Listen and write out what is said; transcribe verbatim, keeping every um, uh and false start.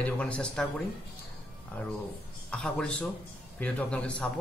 দিবৰ কাৰণে চেষ্টা কৰিম আৰু আশা কৰিছোঁ ভিডিঅ'টো আপোনালোকে চাব।